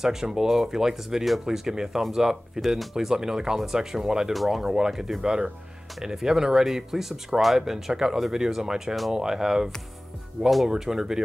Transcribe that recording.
Section below. If you like this video, please give me a thumbs up. If you didn't, please let me know in the comment section what I did wrong or what I could do better. And if you haven't already, please subscribe and check out other videos on my channel. I have well over 200 videos.